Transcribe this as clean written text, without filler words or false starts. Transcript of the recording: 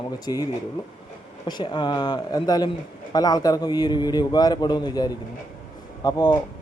നമുക്ക് ചെയ്തു തരുള്ളൂ. പക്ഷേ എന്തായാലും പല ആൾക്കാർക്കും ഈ ഒരു വീഡിയോ ഉപകാരപ്പെടുമെന്ന് വിചാരിക്കുന്നു. അപ്പോൾ.